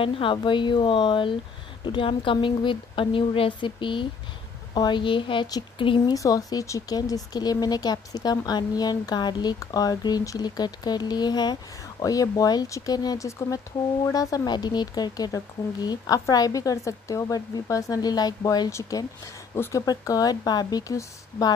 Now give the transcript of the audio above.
How are you all? Today I'm coming with a new recipe और ये है creamy saucy chicken, जिसके लिए मैंने capsicum, onion, garlic और green chilli cut कर लिए हैं। और ये बॉइल्ड चिकन है जिसको मैं थोड़ा सा मैरिनेट करके रखूँगी। आप फ्राई भी कर सकते हो, but we personally like boiled chicken. उसके ऊपर कर्ड, बारबेक्यू।